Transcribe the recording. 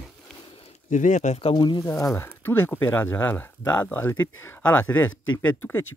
Você vê, vai ficar bonita, olha lá. Tudo recuperado já, olha lá. Dado, olha, tem, olha lá, você vê, tem pé de tudo que é tipo.